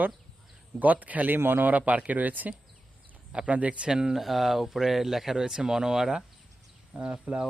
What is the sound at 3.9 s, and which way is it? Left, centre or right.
Speech, centre.